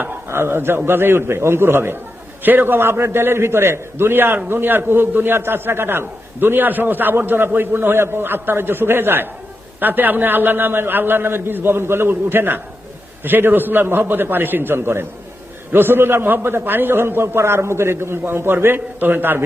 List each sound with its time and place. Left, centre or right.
0.3 s a man's voice: right